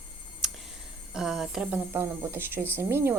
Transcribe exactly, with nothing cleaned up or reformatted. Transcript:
Треба, напевно, буде щось замінювати.